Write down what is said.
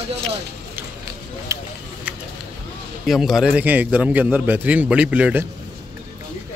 ये हम खा रहे हैं, देखें एक दरम के अंदर बेहतरीन बड़ी प्लेट है।